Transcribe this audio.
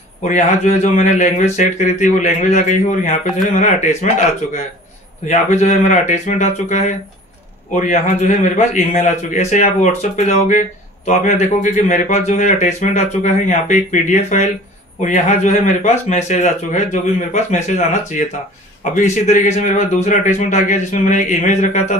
और यहाँ जो है जो मैंने लैंग्वेज सेट करी थी वो लैंग्वेज आ गई है और यहाँ पे जो है मेरा अटैचमेंट आ चुका है। तो यहाँ पे जो है मेरा अटैचमेंट आ चुका है और यहाँ जो है मेरे पास ईमेल आ चुकी है। ऐसे ही आप व्हाट्सएप पे जाओगे तो आप यहाँ देखोगे कि मेरे पास जो है अटैचमेंट आ चुका है, यहाँ पे एक PDF file और यहाँ जो है मेरे पास मैसेज आ चुका है, जो भी मेरे पास मैसेज आना चाहिए था। अभी इसी तरीके से मेरे पास दूसरा अटैचमेंट आ गया जिसमें मैंने एक इमेज रखा था।